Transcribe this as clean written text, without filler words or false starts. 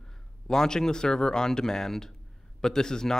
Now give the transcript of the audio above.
Launching the server on demand, but this is not